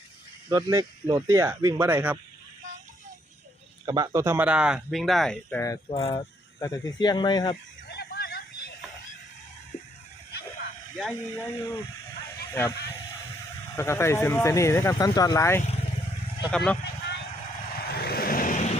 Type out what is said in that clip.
รถเล็กโหลดเตี้ยวิ่งบ่ได้ครับ กระบะตัวธรรมดาวิ่งได้ แต่ตัวแต่ที่เสี่ยงไหมครับ ยาอยู่ยาอยู่ ครับ แล้วก็ใส่เส้นนี่ในการสัญจรหลาย นะครับเนาะ